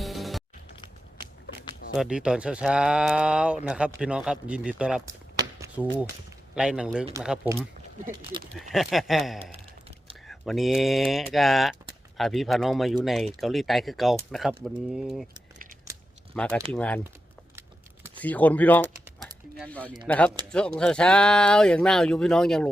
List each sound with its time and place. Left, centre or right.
0.0 s music: centre
1.9 s speech: centre
5.5 s a sound: centre
6.6 s speech: centre
8.4 s speech: centre
8.7 s speech: centre
16.3 s speech: centre
18.2 s speech: centre